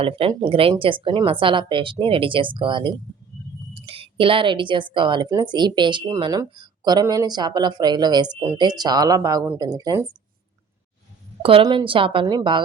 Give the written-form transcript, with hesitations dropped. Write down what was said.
Friends. Grind చేసుకొని మసాలా పేస్ట్ని ready చేసుకోవాలి. ఇలా రెడీ చేసుకోవాలి ఫ్రెండ్స్. ఈ పేస్ట్ని మనం కొరమేను చేపల ఫ్రైలో వేసుకుంటే చాలా బాగుంటుంది ఫ్రెండ్స్. కొరమేను చేపల్ని బాగా.